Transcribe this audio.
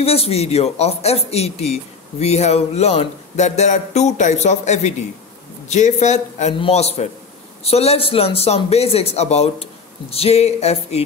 Previous video of FET, we have learned that there are two types of FET, JFET and MOSFET. So let's learn some basics about JFET.